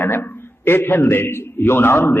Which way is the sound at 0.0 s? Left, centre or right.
Left.